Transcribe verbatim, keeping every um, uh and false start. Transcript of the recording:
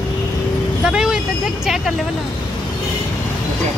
दबे हुए तो देख, चेक कर ले वाला।